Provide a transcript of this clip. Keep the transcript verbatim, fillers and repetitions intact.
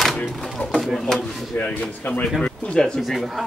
Yeah, you're gonna come right through. Who's that, Sugriva?